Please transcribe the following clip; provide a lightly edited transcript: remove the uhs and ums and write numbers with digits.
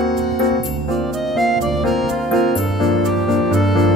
(no speech)